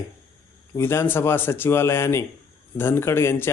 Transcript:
विधानसभा सचिवालयाने धनखड यांच्या.